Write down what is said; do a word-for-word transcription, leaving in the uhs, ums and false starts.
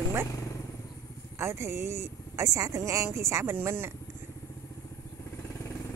Mít ở thị ở xã Thuận An, thị xã Bình Minh.